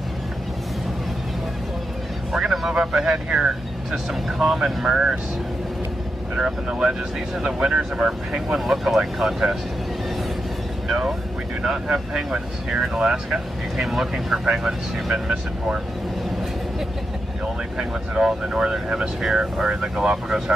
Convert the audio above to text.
We're going to move up ahead here to some common murres that are up in the ledges. These are the winners of our penguin lookalike contest. No, we do not have penguins here in Alaska. If you came looking for penguins, you've been misinformed. The only penguins at all in the northern hemisphere are in the Galapagos.